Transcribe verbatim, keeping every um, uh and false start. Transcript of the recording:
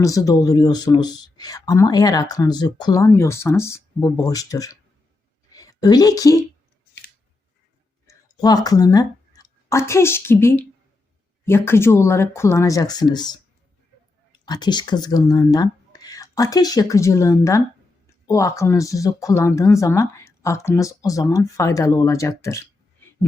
Dolduruyorsunuz. Ama eğer aklınızı kullanmıyorsanız bu boştur. Öyle ki o aklını ateş gibi yakıcı olarak kullanacaksınız. Ateş kızgınlığından, ateş yakıcılığından o aklınızı kullandığın zaman aklınız o zaman faydalı olacaktır.